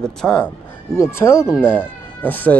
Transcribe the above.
Time. You can tell them that and say,